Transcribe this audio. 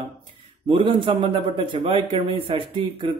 முருகன் சம்பந்தப்பட்ட செவ்வாய்க்கிழமை சஷ்டி.